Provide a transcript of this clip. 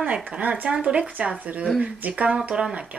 ないから、ちゃんとレクチャーする時間を取らなきゃ。